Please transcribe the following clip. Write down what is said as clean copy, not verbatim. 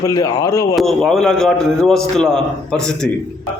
ఆరో వావిలాఘాట్ నిర్వాసితుల పరిస్థితి.